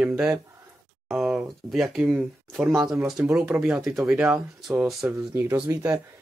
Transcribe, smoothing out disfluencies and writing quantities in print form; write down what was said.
Jde, v jakým formátem vlastně budou probíhat tyto videa, co se z nich dozvíte.